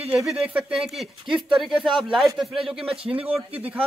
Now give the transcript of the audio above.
ये भी देख सकते हैं कि किस तरीके से आप लाइव तस्वीरें जो कि मैं छीनीगोठ की दिखा